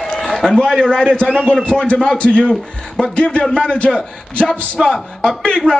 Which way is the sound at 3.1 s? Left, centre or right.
Left.